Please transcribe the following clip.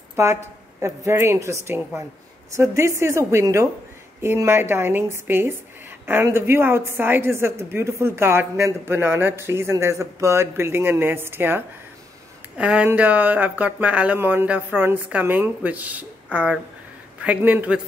but a very interesting one. So this is a window in my dining space, and the view outside is of the beautiful garden and the banana trees, and there's a bird building a nest here. And I've got my Allamanda fronds coming, which are pregnant with